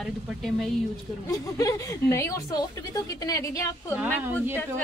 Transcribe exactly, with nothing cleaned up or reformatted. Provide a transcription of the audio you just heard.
दुपट्टे मैं ही यूज करूँ। नहीं, और सॉफ्ट भी तो कितने हैं दीदी, आपको मैं खुद हाँ, ये।